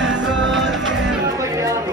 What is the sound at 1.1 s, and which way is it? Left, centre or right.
Music, centre.